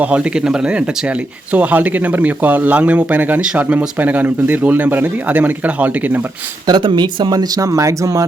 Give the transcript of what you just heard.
Hall ticket number అనేది enter చేయాలి. So hall ticket number మీ యొక్క లాంగ్ మెమో పైన కానీ షార్ట్ మెమోస్ పైన కానీ ఉంటుంది. రోల్ నెంబర్ అనేది అదే మనకి ఇక్కడ hall ticket number. తర్వాత మీకు సంబంధించిన మాక్సిమం.